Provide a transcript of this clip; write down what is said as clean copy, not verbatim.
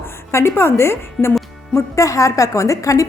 கண்டிப்பாக வந்து இந்த முட்டை ஹேர் பேக்கை வந்து கண்டிப்பாக.